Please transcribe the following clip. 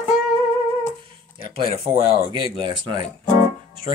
Yeah, I played a 4-hour gig last night.